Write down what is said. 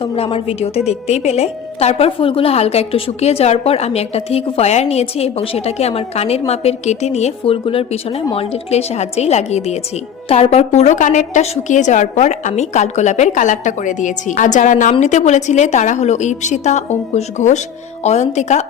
তোমরা আমার ভিডিওতে দেখতেই পেলে। তারপর ফুলগুলো হালকা একটু শুকিয়ে যাওয়ার পর আমি একটা থিক ওয়্যার নিয়েছি এবং সেটাকে আমার কানের মাপের কেটে নিয়ে ফুলগুলোর পিছনে মল্ডেড ক্লের সাহায্যেই লাগিয়ে দিয়েছি। তারপর পুরো কানেরটা শুকিয়ে যাওয়ার পর আমি কাঠগোলাপের কালারটা করে দিয়েছি। আর যারা নাম নিতে বলেছিলে তারা হলো ইপসিতা, অঙ্কুশ ঘোষ, অয়ন্তিকা।